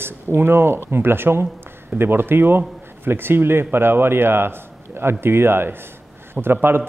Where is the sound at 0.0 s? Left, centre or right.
Right.